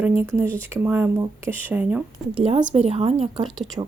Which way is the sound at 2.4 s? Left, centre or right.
Right.